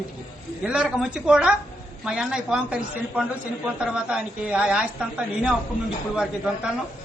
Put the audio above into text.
ఇల్లరకం వచ్చి కూడా మా అన్నయ్య పాము కరిసి చనిపోండు. చనిపోయిన తర్వాత ఆయనకి ఆ ఆస్తి అంతా నేనే అప్పటి నుండి ఇప్పుడు వరకు దొంగతాను.